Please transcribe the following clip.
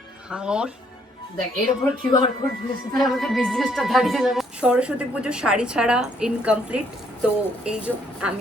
হাঙর। দেখ, এর উপর কিউআর কোড আমাদের বিজনেসটা দাঁড়িয়ে যাবে। সরস্বতী পুজোর শাড়ি ছাড়া ইনকমপ্লিট। তো এই যে আমি।